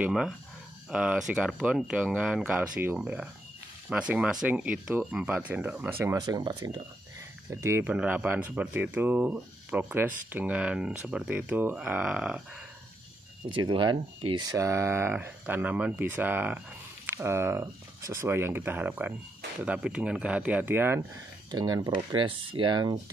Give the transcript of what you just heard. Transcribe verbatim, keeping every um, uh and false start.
Uh, si karbon dengan kalsium ya. Masing-masing itu empat sendok, masing-masing empat sendok. Jadi penerapan seperti itu, progres dengan seperti itu, uh, puji Tuhan bisa tanaman bisa uh, sesuai yang kita harapkan. Tetapi dengan kehati-hatian, dengan progres yang